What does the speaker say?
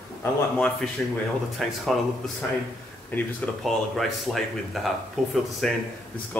Unlike my fishroom where all the tanks kind of look the same and you've just got a pile of grey slate with pool filter sand, this